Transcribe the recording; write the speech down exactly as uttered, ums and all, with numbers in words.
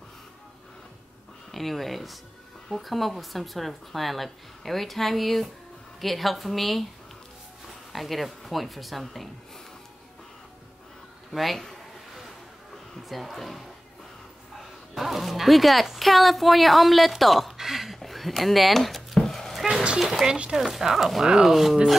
Anyways, we'll come up with some sort of plan. Like every time you get help from me, I get a point for something. Right? Exactly. Oh, nice. We got California omelette. And then crunchy French toast. Oh, wow. Ooh. This